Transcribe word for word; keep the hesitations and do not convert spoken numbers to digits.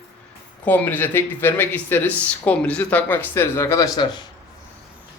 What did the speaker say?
Kombinize teklif vermek isteriz. Kombinizi takmak isteriz arkadaşlar.